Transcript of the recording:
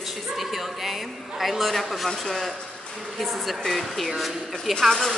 Choose to Heal game. I load up a bunch of pieces of food here. If you have a